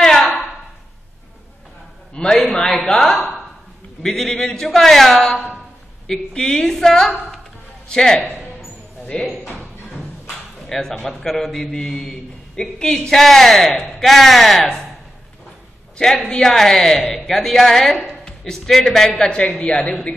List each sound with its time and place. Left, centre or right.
0.0 s a sound: centre
2.1 s a man's voice: centre
9.5 s music: centre
10.7 s a man's voice: centre
16.0 s a man's voice: centre
19.1 s a man's voice: centre